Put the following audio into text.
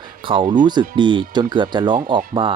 เขารู้สึกดีจนเกือบจะร้องออกมา